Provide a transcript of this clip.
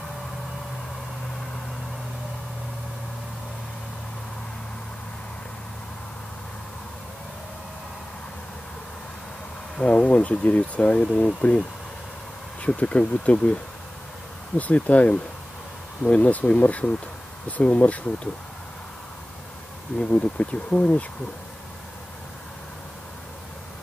А вон же деревца. Я думаю, блин, что-то как будто бы, ну, слетаем мы на свой маршрут, по своему маршруту. Не буду потихонечку.